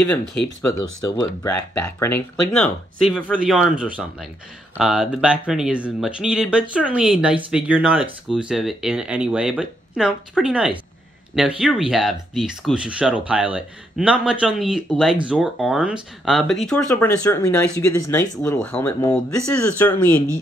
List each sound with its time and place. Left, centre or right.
1.0 s speech: centre